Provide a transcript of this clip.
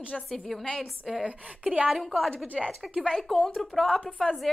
Já se viu, né? Eles criarem um código de ética que vai contra o próprio fazer.